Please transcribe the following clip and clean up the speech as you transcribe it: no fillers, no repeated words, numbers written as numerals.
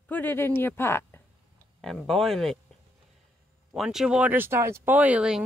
Put it in your pot and boil it. Once your water starts boiling,